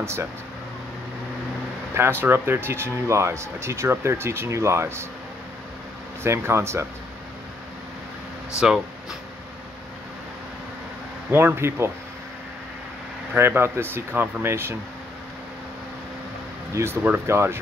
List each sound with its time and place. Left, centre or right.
0.0 s speech: right
2.0 s speech: right
6.2 s speech: right
8.5 s speech: centre
11.3 s speech: right
13.3 s speech: right
16.8 s speech: right